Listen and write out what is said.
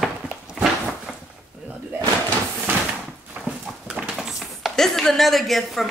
We're gonna do that. This is another gift from